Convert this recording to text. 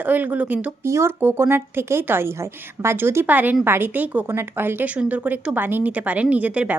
অয়েলগুলো কিন্তু pure coconut থেকেই তৈরি হয়, বা যদি পারেন বাড়িতেই কোকোনাট অয়েলটা সুন্দর করে একটু বানিয়ে নিতে পারেন নিজেদের।